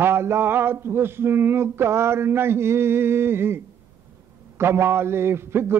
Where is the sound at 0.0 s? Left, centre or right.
Right.